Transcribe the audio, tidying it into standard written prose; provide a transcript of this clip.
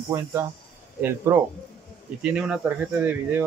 50 el Pro y tiene una tarjeta de video.